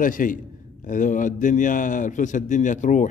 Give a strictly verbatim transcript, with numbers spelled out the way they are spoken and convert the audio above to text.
شيء. الدنيا الفلوس الدنيا تروح.